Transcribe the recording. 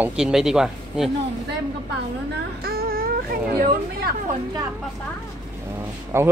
ของกินไปดีกว่านี่ ขนมเต็มกระเป๋าแล้วนะ เดี๋ยวไม่อยากขนกลับป้าป้า เอา